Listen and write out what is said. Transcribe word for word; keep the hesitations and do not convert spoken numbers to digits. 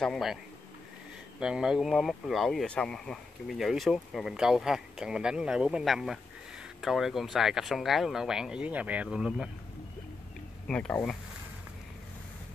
Xong bạn đang mới cũng mới móc lỗ vừa xong, chuẩn bị nhử xuống rồi mình câu ha. Cần mình đánh là bốn đến năm mà. Câu đây còn xài cặp sông gái luôn nè các bạn, ở dưới nhà bè tùm lum á. Này cậu nè.